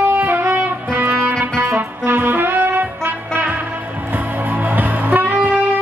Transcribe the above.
(no speech)